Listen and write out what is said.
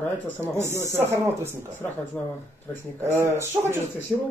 А это самогон делается сахарного тростника. Сахарного тростника. Что хочу Делается сироп.